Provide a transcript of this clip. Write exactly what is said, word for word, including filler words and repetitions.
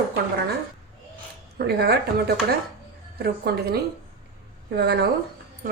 ರುಬ್ಕೊಂಡು ಬರೋಣ. ನೋಡಿ, ಇವಾಗ ಟೊಮೆಟೊ ಕೂಡ ರುಬ್ಕೊಂಡಿದ್ದೀನಿ. ಇವಾಗ ನಾವು.